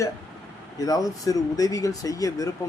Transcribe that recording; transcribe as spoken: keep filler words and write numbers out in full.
ஏதாவது சிறு உதவிகள் செய்ய விருப்பம்.